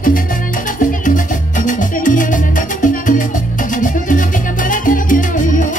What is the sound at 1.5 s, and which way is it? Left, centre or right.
Music, left.